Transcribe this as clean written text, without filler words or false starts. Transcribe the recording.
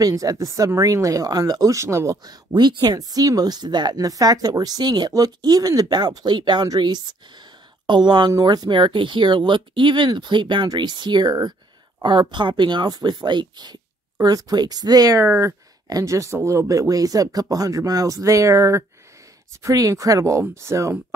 Happens at the submarine level, on the ocean level. We can't see most of that. And the fact that we're seeing it, look, even the plate boundaries along North America here, look, even the plate boundaries here are popping off with like earthquakes there and just a little bit ways up, a couple hundred miles there. It's pretty incredible. So,